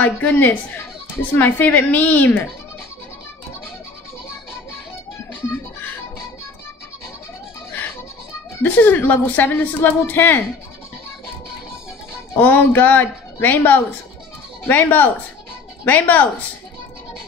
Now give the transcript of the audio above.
My goodness. This is my favorite meme. This isn't level 7, this is level 10. Oh god. Rainbows. Rainbows. Rainbows.